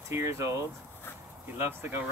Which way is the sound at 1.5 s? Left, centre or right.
Right.